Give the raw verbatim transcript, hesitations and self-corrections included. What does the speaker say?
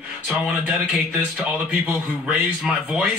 So I want to dedicate this to all the people who raised my voice.